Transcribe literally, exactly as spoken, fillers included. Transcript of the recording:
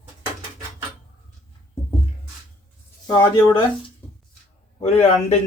അപ്പോൾ ആദ്യം ഇവിടെ ഒരു രണ്ട്.